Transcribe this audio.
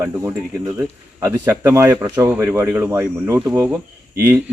കണ്ടുകൊണ്ടിരിക്കുന്നത്. അത് ശക്തമായ പ്രക്ഷോഭ പരിപാടികളുമായി മുന്നോട്ട് പോകും. ഈ